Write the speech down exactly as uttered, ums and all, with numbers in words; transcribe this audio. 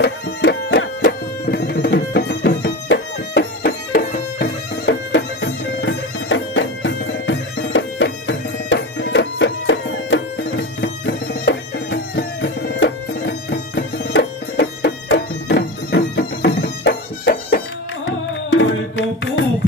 কপু।